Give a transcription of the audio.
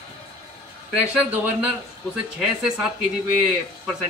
Pressure governor उसे 6 से 7 kg पे परसेंट।